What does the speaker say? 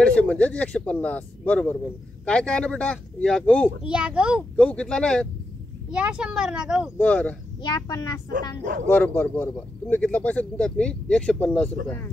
150 म्हणजे 150. बरोबर बरोबर. काय काय ना बेटा? या गहू. या गहू. गहू कितला नाही? या 100 ना गहू. बर. या 50 तांदूळ. बरोबर बरोबर. तुम्ही कितला पैसे देतात? मी 150 रुपये.